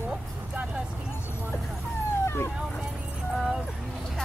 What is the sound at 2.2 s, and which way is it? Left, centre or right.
Vehicle, left.